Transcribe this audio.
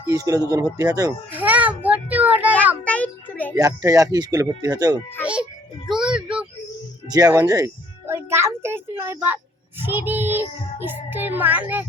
কি স্কুলে দুজন ভর্তি হয়েছো? হ্যাঁ, ভর্তি হলাম একটাই স্কুলে। একটা একই স্কুলে ভর্তি হয়েছো? জিয়াগঞ্জে? ওই দাম নয় বা সিঁড়ি স্কুল মানে।